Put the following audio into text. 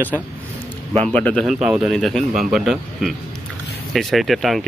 আছে। বাম্পারটা দেখেন, পাওদানি দেখেন বাম্পারটা। এই সাইডে টাঙ্কি।